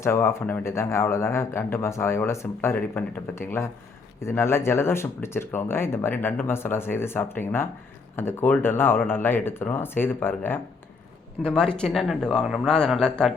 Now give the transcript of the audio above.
Stove off பண்ண வேண்டியதாங்க. அவ்வளோதாங்க. நண்டு மசாலா எவ்வளோ சிம்பிளாக ரெடி பண்ணிட்டேன் பார்த்தீங்களா. இது நல்லா ஜலதோஷம் பிடிச்சிருக்கவங்க இந்த மாதிரி நண்டு மசாலா செய்து சாப்பிட்டிங்கன்னா அந்த கோல்டெல்லாம் அவ்வளோ நல்லா எடுத்துரும். செய்து பாருங்கள். இந்த மாதிரி சின்ன நண்டு வாங்கினோம்னா அதை நல்லா தட்டி.